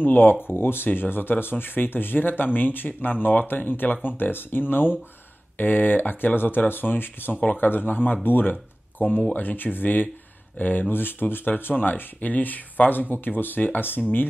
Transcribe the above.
Loco, ou seja, as alterações feitas diretamente na nota em que ela acontece, e não aquelas alterações que são colocadas na armadura, como a gente vê nos estudos tradicionais. Eles fazem com que você assimile.